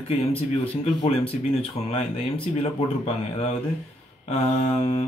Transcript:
MCB ஒரு single pole எம்சிபின்னு வச்சுக்கோங்களேன். இந்த எம்சிபியில் போட்டிருப்பாங்க. அதாவது